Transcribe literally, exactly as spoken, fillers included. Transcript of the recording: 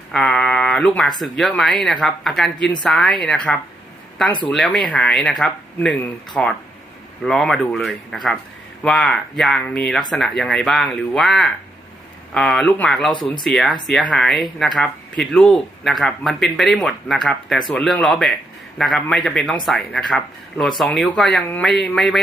อ่าลูกหมากสึกเยอะไหมนะครับ อาการกินซ้ายนะครับ ตั้งศูนย์แล้วไม่หายนะครับหนึ่งถอด ล้อมาดูเลยนะครับ ว่ายางมีลักษณะยังไงบ้าง หรือว่า ลูกหมากเราสูญเสียเสียหายนะครับ ผิดรูปนะครับ มันเป็นไปได้หมดนะครับ แต่ส่วนเรื่องล้อแบะนะครับ ไม่จำเป็นต้องใส่นะครับ โหลด สอง นิ้วก็ยังไม่ไม่ไม่